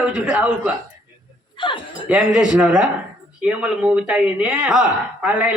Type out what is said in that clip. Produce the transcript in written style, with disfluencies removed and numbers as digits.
చూడు ఆవుకు. ఏం చేసినావురా? చీమలు మోగుతాయని. ఆ. పళ్ళ.